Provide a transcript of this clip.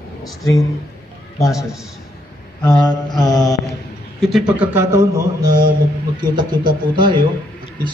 Street Masses. At ito'y pagkakataon, no, na magkita-kita po tayo, at least.